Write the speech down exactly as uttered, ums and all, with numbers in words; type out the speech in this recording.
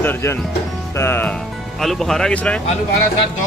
दर्जन। ता आलू बुखारा किस तरह है? आलू बुखारा सर।